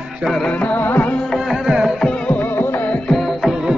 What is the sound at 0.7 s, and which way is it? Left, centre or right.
Music, left.